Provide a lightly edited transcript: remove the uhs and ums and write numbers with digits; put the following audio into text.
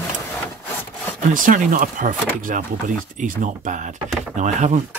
And it's certainly not a perfect example, but he's not bad. Now, I haven't